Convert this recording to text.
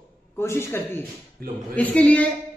कोशिश करती है। इसके लिए।